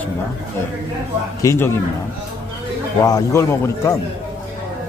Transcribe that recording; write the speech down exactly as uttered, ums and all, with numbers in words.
예, 개인적인 맛. 와, 이걸 먹으니까.